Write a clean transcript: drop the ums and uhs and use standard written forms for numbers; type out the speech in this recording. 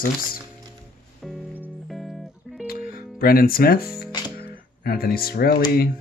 Brendan Smith, Anthony Cirelli,